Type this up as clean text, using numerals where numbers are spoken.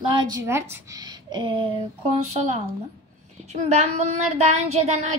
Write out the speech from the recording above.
Lacivert konsol aldım. Şimdi ben bunları daha önceden